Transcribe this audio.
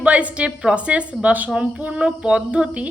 By step process বা সম্পূর্ণ পদ্ধতি।